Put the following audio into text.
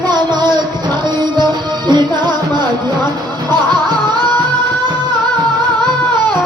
Inama.